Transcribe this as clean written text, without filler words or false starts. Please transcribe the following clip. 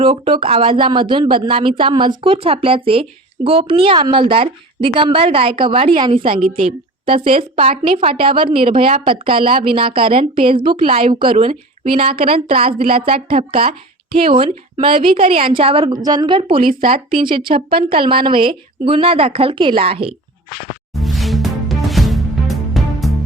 रोखठोक आवाजामधून बदनामीचा मजकूर छापल्याचे गोपनीय अंमलदार दिगंबर गायकवाड यांनी सांगितले. तसेच पाटणे फाट्यावर निर्भया पथकाला विनाकारण फेसबुक लाईव्ह करून विनाकारण त्रास दिल्याचा ठपका ठेवून मळवीकर यांच्यावर चंदगड पोलिसात 356 कलमान्वये गुन्हा दाखल केला आहे.